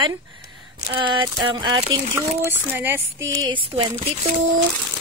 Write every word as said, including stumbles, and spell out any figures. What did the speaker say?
At ang ating juice na Nestea is twenty-two.